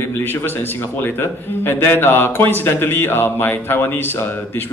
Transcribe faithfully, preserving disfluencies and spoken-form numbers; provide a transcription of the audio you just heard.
Malaysia first and Singapore later. And then uh, coincidentally, uh, my Taiwanese uh, distributor.